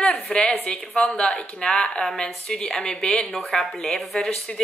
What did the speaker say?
Ben er vrij zeker van dat ik na mijn studie MEB nog ga blijven verder studeren.